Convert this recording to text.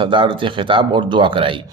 सदारती खिताब और दुआ कराई।